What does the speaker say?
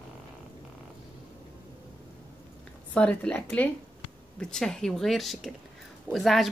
صارت الأكلة بتشهي وغير شكل. وإذا.